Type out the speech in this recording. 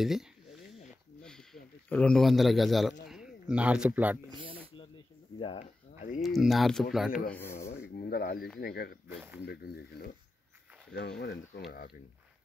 ఇది 200 గజాలు north plot. North plot. ముందర ఆల్ చేసి ఇంకా బెడ్రూమ్ చేసిండు. మరి ఎందుకో మరి ఆపిండు.